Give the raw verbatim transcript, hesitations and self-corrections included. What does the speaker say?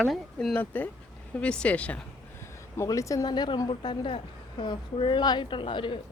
ആണ് ഇന്നത്തെ വിശേഷം. മുകളിൽ ചെന്നാലേ റംബൂട്ടാന്റെ ഫുള്ളായിട്ടുള്ള ഒരു.